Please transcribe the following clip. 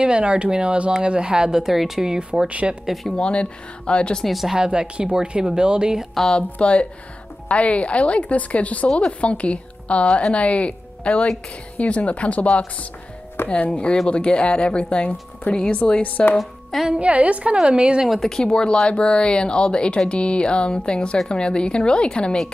Even Arduino, as long as it had the 32U4 chip if you wanted. It just needs to have that keyboard capability. But I like this kit, it's just a little bit funky. And I like using the pencil box, and you're able to get at everything pretty easily. So, and yeah, it is kind of amazing with the keyboard library and all the HID things that are coming out that you can really kind of make